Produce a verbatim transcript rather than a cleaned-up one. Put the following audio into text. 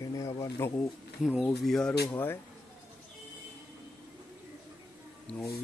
এখানে আবার নৌ নৌবিহারও হয়। নৌ।